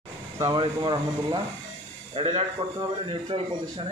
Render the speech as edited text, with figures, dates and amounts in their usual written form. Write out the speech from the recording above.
আসসালামু আলাইকুম রহমতুল্লাহ। অ্যাডেনয়েড করতে হবে নিউট্রাল পজিশনে।